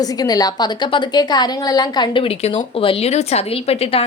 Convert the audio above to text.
വിശ്വസിക്കുന്നില്ല. പതുക്കെ പതുക്കെ കാര്യങ്ങളെല്ലാം കണ്ടുപിടിക്കുന്നു. വലിയൊരു ചതിയിൽപ്പെട്ടിട്ടാണ്.